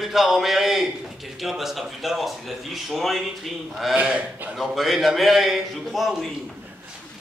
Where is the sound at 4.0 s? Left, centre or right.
Right.